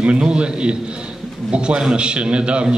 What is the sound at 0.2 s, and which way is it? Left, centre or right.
A man's voice, right.